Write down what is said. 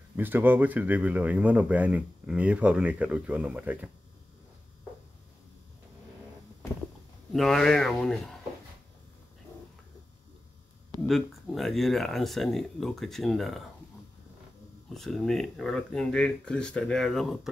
Mr. Babachir David Lawal, yi mana bayanin me ya faru ne ka ɗauki wannan matakin. Don an raina mu ne. Duk Najeriya an sani lokacin da musulmi, in dai Kirista ne ya zama.